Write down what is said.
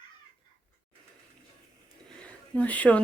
Ну що,